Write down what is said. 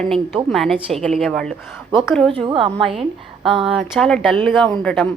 Manage చేయగలిగేవాళ్ళు. ఒకరోజు ఆ అమ్మాయి చాలా డల్గా ఉండటం.